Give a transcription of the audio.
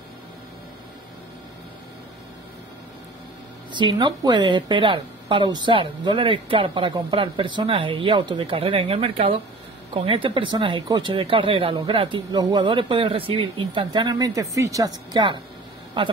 Si no puedes esperar para usar dólares Car para comprar personajes y autos de carrera en el mercado, con este personaje y coche de carrera, los gratis, los jugadores pueden recibir instantáneamente fichas Car a